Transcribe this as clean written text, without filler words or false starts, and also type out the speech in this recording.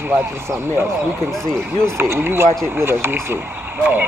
Watching something else. We can see it. You'll see it. When you watch it with us, you'll see. No.